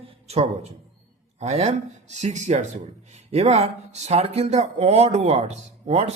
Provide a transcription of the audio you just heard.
6 বছর। I am 6 years old. এবার circle the odd words. Odd.